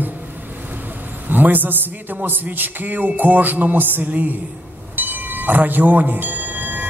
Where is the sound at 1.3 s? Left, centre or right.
Right.